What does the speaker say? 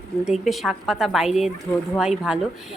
দেখবে শাক পাতা বাইরে ধোয়াই ভালো।